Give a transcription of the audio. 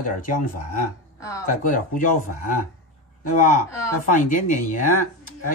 点姜粉，再搁点胡椒粉，对吧？再放一点点盐。哎。